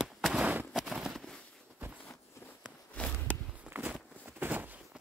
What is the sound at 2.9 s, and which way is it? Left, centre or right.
Walk, left.